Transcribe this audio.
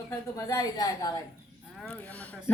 વખત તો મજા આવી જાય ગાવાની. હા, એમાં તો.